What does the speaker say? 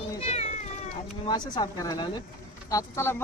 आणि मी मासे साफ करायला आलो. तर आता चला.